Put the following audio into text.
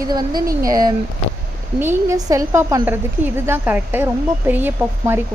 இது வந்து நீங்கள் செல்ஃபாக பண்ணுறதுக்கு இதுதான் கரெக்டு. ரொம்ப பெரிய பஃப் மாதிரி.